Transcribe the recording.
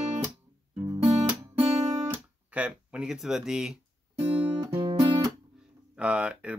Okay, when you get to the D, it